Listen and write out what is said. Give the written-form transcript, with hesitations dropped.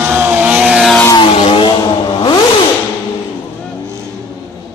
(no speech)